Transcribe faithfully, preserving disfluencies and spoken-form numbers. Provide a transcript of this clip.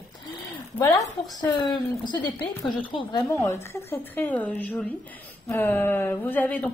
Voilà pour ce, ce D P que je trouve vraiment très très très joli. Euh, vous avez donc